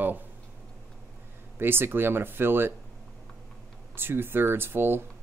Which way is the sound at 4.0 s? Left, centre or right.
Right.